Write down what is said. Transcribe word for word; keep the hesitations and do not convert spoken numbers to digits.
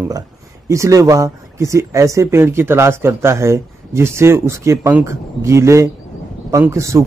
इसलिए वह किसी ऐसे पेड़ की तलाश करता है जिससे उसके पंख गीले पंख सूख।